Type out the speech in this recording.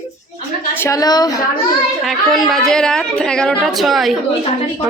চলো, এখন বাজে রাত 11টা 6।